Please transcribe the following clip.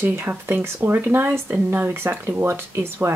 To have things organized and know exactly what is where.